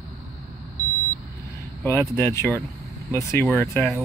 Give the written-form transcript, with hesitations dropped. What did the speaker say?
Well, that's a dead short. Let's see where it's at.